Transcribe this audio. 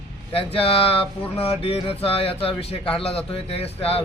त्यांच्या पूर्ण DNAचा याचा विषय काढला जातोय. ते त्या.